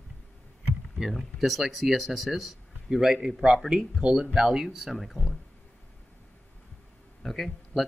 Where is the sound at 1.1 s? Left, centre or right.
Centre.